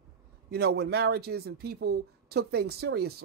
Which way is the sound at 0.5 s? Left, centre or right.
Right.